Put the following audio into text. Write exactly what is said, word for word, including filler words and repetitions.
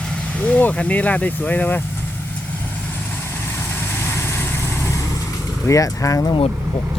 โอ้ คันนี้ลาดได้สวยแล้ววะ ระยะทางทั้งหมด หก